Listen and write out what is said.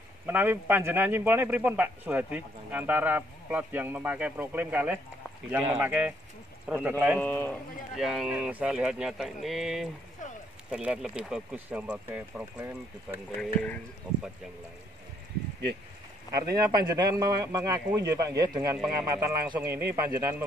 Menawi panjenengan nyimpulnya pripun, Pak Suhadi, antara plot yang memakai Proclaim kalih yang memakai produk lain? Yang saya lihat nyata ini terlihat lebih bagus yang pakai Proclaim dibanding obat yang lain. Nggih. Artinya panjenengan mengakui nggih, Pak, nggih, dengan pengamatan langsung ini panjenengan.